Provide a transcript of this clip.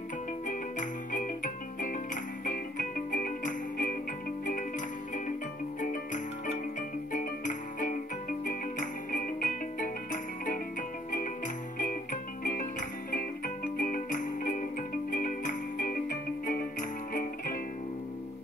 (no speech)